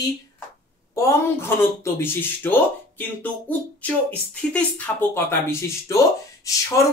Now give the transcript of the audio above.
কম ঘনত্ব বিশিষ্ট কিন্তু উচ্চ স্থিতিস্থাপকতা বিশিষ্ট।